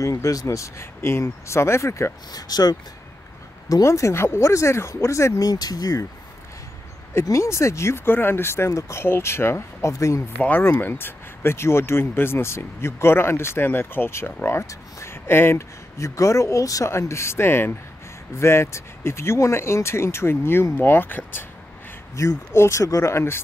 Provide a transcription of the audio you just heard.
Doing business in South Africa. So the one thing, what does that mean to you? It means that you've got to understand the culture of the environment that you are doing business in. You've got to understand that culture, right? And you've got to also understand that if you want to enter into a new market, you've also got to understand